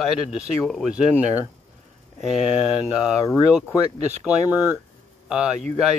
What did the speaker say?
Excited to see what was in there. And real quick disclaimer, you guys